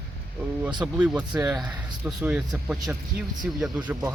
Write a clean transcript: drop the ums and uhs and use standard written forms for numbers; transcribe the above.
Особливо це стосується початківців. Я дуже багато.